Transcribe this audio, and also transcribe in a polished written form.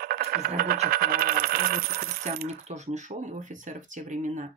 Из рабочих крестьян никто же не шел в офицеры в те времена.